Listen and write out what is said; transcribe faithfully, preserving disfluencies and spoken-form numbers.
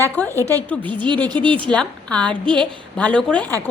দেখো, এটা একটু ভিজিয়ে রেখে দিয়েছিলাম, আর দিয়ে ভালো করে এখন।